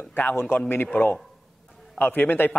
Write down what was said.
Cao hơn con Mini Pro. Ở phía bên tay phải.